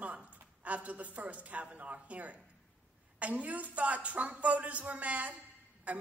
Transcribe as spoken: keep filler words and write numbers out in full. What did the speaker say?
Month after the first Kavanaugh hearing. And you thought Trump voters were mad?